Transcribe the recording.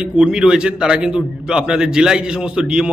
কর্মী রয়েছেন তারা কিন্তু আপনাদের জেলায় যে সমস্ত ডিএম।